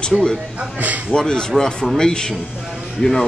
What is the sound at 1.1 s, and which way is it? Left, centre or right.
Speech, centre.